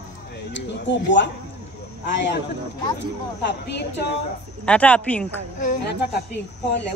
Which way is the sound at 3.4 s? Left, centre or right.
Left.